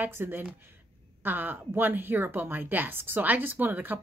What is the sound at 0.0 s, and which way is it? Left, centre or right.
A woman's voice, right.